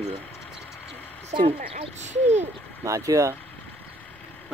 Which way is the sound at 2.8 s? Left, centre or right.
Right.